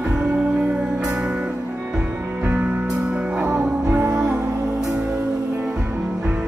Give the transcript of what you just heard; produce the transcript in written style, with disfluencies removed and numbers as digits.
Alright.